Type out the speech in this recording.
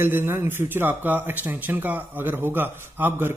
देना। In future आपका extension का अगर होगा, आप घर।